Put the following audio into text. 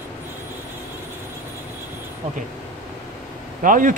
Okay. Now you